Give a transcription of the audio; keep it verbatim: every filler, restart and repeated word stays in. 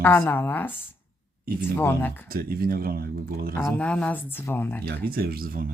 Ananas. I winogrono. Dzwonek. Ty, i winogrono jakby było od razu. Ananas, dzwonek. Ja widzę już dzwonek.